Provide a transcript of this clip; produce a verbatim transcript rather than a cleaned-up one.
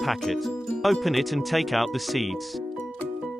packet. Open it and take out the seeds.